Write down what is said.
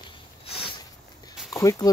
Quick little